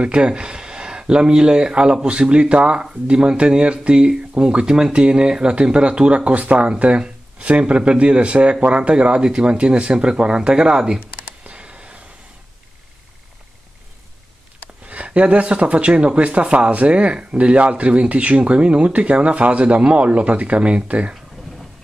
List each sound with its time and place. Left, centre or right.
0.0 s speech: right
11.4 s a sound: centre
14.9 s speech: right